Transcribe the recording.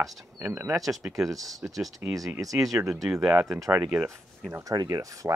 And that's just because it's just easy. It's easier to do that than try to get it, you know, try to get it flat.